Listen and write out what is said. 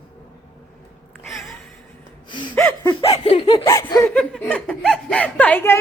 થઈ ગયું.